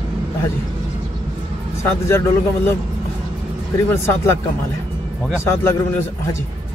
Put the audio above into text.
हाँ जी, $7,000 का मतलब करीबन 7 लाख का माल है। हो गया? 7 लाख रुपए। हाँ जी।